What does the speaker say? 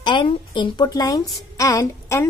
n input lines and n